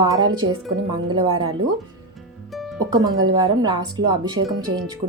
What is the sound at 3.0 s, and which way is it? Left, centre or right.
Speech, centre.